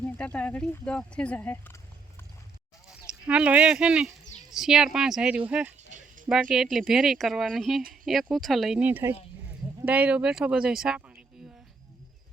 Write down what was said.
તાતા આગળ 10 થઈ જાય. હાલો, એ છે ને 4-5 હાર્યું હે, બાકી એટલી ભેરી કરવાની હે. એક ઉથલ નહીં થઈ. ડાયરો બેઠો બધો સા પાણી પીવા.